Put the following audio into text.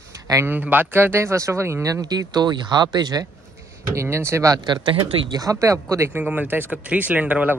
And बात करते हैं first of all engine की, तो यहाँ पे जो है इंजन से बात करते हैं तो यहाँ पे आपको देखने को मिलता है इसका 3 सिलेंडर वाला।